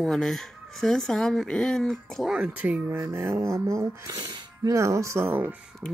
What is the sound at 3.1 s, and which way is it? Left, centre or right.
Speech, right.